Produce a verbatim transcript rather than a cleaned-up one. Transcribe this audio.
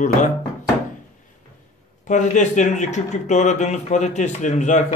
Burada patateslerimizi küp küp doğradığımız patateslerimizi arkadaşlar.